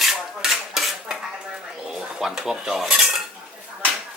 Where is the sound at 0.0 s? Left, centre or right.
Centre.